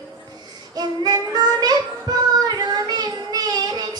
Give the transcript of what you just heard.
എന്നെന്നും എപ്പോഴും എന്നെ.